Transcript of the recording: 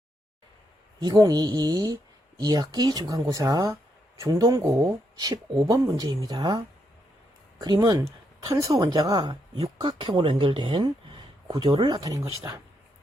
2022 2학기 중간고사 중동고 15번 문제입니다. 그림은 탄소 원자가 육각형으로 연결된 구조를 나타낸 것이다.